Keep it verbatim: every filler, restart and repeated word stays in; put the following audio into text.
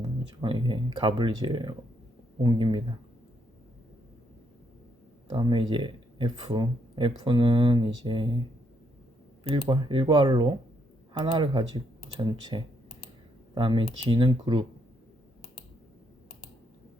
이게 값을 이제 옮깁니다. 그다음에 이제 F, F는 이제 일괄, 일괄로 하나를 가지고 전체. 그다음에 G는 그룹.